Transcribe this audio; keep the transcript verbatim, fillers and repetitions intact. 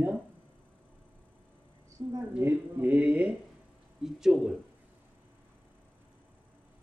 얘, 얘의 이쪽을.